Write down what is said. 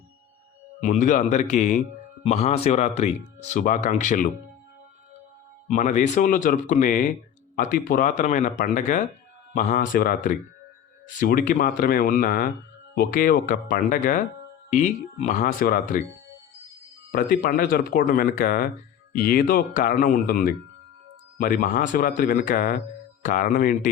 ముందుగా అందరికీ మహాశివరాత్రి శుభాకాంక్షలు. మన దేశంలో జరుపుకునే అతి పురాతనమైన పండగ మహాశివరాత్రి. శివుడికి మాత్రమే ఉన్న ఒకే ఒక పండగ ఈ మహాశివరాత్రి. ప్రతి పండగ జరుపుకోవడం వెనుక ఏదో ఒక కారణం ఉంటుంది. మరి మహాశివరాత్రి వెనుక కారణం ఏంటి?